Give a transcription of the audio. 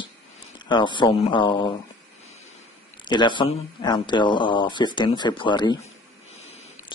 From 11 until 15 February.